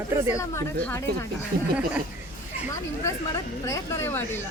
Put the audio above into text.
ಸಲ ಮಾಡಕ್ ಹಾಡೇ ಹಾಡಿಲ್ಲ ನಾನು. ಇಂಪ್ರೆಸ್ ಮಾಡಕ್ ಪ್ರಯತ್ನನೇ ಮಾಡಿಲ್ಲ.